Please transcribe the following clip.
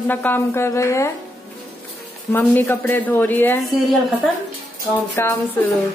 अपना काम कर रहे हैं, मम्मी कपड़े धो रही है, सीरियल खत्म, काम शुरू।